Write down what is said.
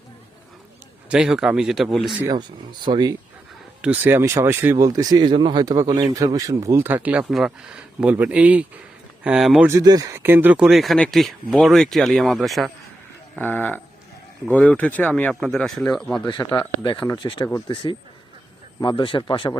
যাই হোক, আমি যেটা বলেছি, sorry to say, আমি সরাসরি বলতেছি, এই জন্য হয়তোবা কোনো ইনফরমেশন ভুল থাকলে আপনারা বলবেন। এই মসজিদের কেন্দ্র করে এখানে একটি বড় একটি আলিয়া মাদ্রাসা গড়ে উঠেছে। আমি আপনাদের আসলে মাদ্রাসাটা দেখানোর চেষ্টা করতেছি। মাদ্রাসার পাশাপাশি।